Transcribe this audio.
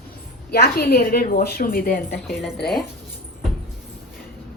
ಯಾಕೆ ಇಲ್ಲಿ ಎರಡೆರಡು ವಾಶ್ರೂಮ್ ಇದೆ ಅಂತ ಹೇಳಿದ್ರೆ.